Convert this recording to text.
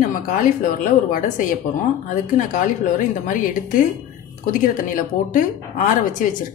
நம்ம காலிஃப்ளவரில் ஒரு வடை செய்ய போகிறோம். அதுக்கு நான் காலிஃப்ளவரை இந்த மாதிரி எடுத்து கொதிக்கிற தண்ணியில் போட்டு ஆற வச்சு வச்சுருக்கேன்.